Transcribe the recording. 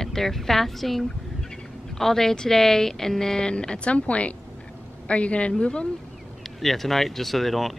They're fasting all day today, and then at some point, are you going to move them? Yeah, tonight, just so they don't